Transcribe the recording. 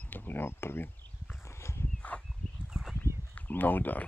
Da budemo prvi na udaru.